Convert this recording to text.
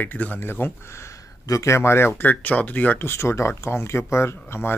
दिखाने लगा हूँ, जो कि हमारे आउटलेट chaudhryautostore.com के ऊपर हमारे।